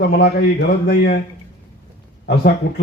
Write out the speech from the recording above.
मला काही गरज नाही आहे. असा कुठला.